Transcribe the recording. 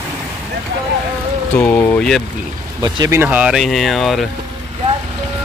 तो ये बच्चे भी नहा रहे हैं और।